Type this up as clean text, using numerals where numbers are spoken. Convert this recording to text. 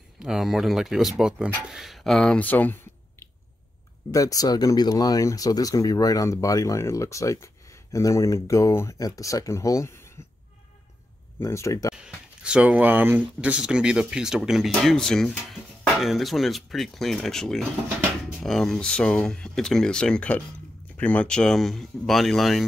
More than likely it was both of them. So that's going to be the line. So this is going to be right on the body line, it looks like. And then we're going to go at the second hole and then straight down. So this is going to be the piece that we're going to be using. And this one is pretty clean, actually. So it's going to be the same cut, pretty much, body line.